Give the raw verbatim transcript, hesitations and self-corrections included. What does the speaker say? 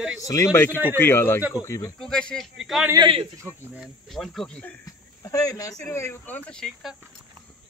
सलीम भाई की कुकी याद आ गई, कुकी में। Cookie, man. One cookie. Nasir भाई, वो कौन सा शेक था?